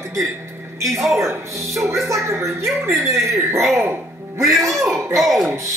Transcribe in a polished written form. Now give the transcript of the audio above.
To get it. Easy work. Shoot, it's like a reunion in here. Bro, Will? Oh,